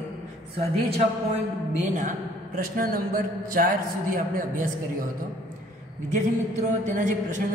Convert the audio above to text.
સ્વાધ્યાય 6.2ના પ્રશ્ન નંબર 4 સુધી આપણે અભ્યાસ કર્યો હતો. વિદ્યાર્થી મિત્રો, તેના જે પ્રશ્ન